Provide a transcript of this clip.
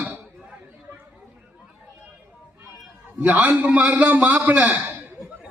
ஜான்குமார் தான் மாப்பிள்ளை.